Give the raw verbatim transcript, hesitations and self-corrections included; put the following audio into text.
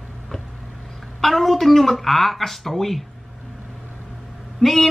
Panunutin nyo mat ah, kastoy. Ni.